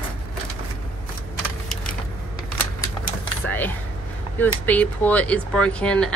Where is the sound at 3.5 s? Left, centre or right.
Centre.